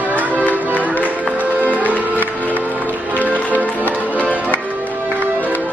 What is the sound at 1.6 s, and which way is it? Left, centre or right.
Music, right.